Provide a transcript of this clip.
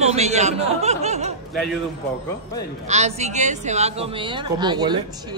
Me llamo. Le ayudo un poco. Así que se va a comer. ¿Cómo huele?